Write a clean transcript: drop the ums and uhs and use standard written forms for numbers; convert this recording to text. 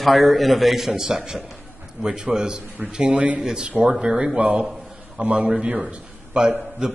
Entire innovation section, which was routinely, it scored very well among reviewers. But the